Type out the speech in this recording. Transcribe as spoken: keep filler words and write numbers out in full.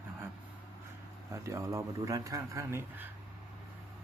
นะครับ แล้วเดี๋ยวเรามาดูด้านข้างข้างนี้